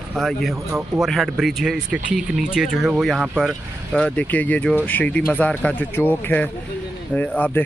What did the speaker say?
ये overhead bridge है, इसके ठीक नीचे जो है वो यहाँ पर देखिए ये जो शहीदी मज़ार का जो चौक है, आप देख।